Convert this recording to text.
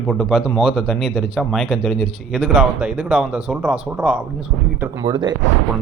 போட்டு பார்த்து முகத்தை தண்ணியை தெளிச்சா மயக்கம் தெரிஞ்சிருச்சு. எதுக்குடா வந்தா, எதுக்குடா வந்தா, சொல்கிறா சொல்கிறா அப்படின்னு சொல்லிக்கிட்டு இருக்கும் பொழுதே.